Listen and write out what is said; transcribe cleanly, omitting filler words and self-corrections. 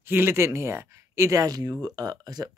Hele den her, et er at lyve, og så.